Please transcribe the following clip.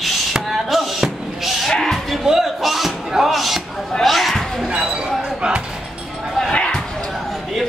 Đúng. Đi bơi, con.